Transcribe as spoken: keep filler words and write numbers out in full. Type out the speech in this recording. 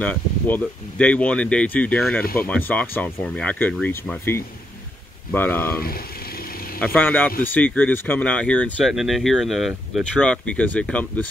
Uh, well, the, day one and day two, Darren had to put my socks on for me. I couldn't reach my feet. But um, I found out the secret is coming out here and setting it in here in the, the truck, because it come the